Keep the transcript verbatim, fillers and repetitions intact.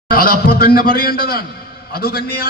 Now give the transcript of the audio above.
അതപ്പൊ തന്നെ പറയേണ്ടതാണ്. അതുതന്നെയാണ്.